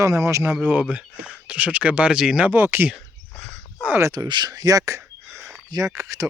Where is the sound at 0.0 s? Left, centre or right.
Right.